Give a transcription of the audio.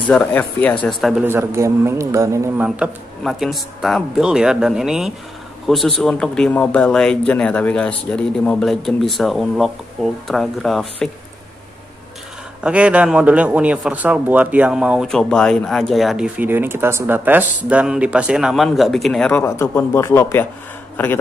FPS ya, stabilizer gaming, dan ini mantap, makin stabil ya. Dan ini khusus untuk di Mobile Legend ya tapi guys, jadi di Mobile Legend bisa unlock ultra graphic. Oke, dan modelnya universal buat yang mau cobain aja ya. Di video ini kita sudah tes dan dipastiin aman, nggak bikin error ataupun board loop ya. Karena kita